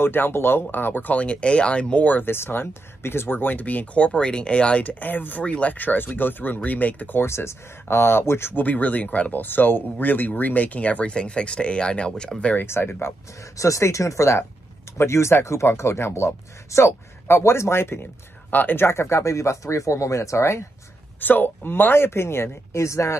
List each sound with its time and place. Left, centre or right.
0.0 s speech: left; by 12.6 s centre
12.6 s speech: left
18.5 s speech: left
18.9 s speech: left
21.2 s speech: left